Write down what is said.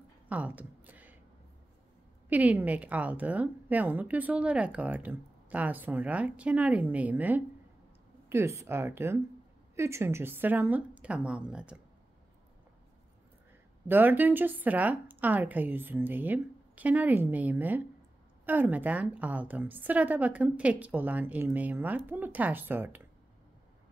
Aldım. Bir ilmek aldım ve onu düz olarak ördüm. Daha sonra kenar ilmeğimi düz ördüm. Üçüncü sıramı tamamladım. Dördüncü sıra arka yüzündeyim. Kenar ilmeğimi örmeden aldım. Sırada bakın tek olan ilmeğim var. Bunu ters ördüm.